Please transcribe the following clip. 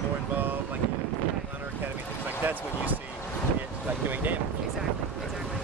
More involved, like in Honor Academy, things like that's when you see it like doing damage. Exactly.